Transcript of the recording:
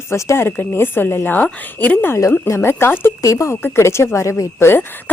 ஃபர்ஸ்டா இருக்குன்னே சொல்லலாம். இருந்தாலும் நம்ம கார்த்திக் தீபாவுக்கு கிடைச்ச வரவேற்பு.